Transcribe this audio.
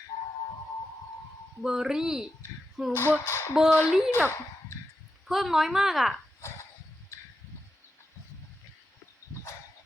เบอร์รี่โหเบอร์รี่แบบ เพิ่มน้อยมากอะ่ะ